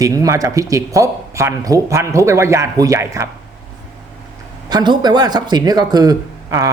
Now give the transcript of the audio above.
สิงห์มาจากพิจิกพบพันธุพันธุแปลว่าญาติผู้ใหญ่ครับ พันธุแปลว่าทรัพย์สินนี่ก็คือ